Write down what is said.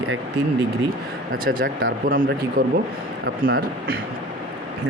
13 degree. আচ্ছা যাক, তারপর আমরা কি করব, আপনার।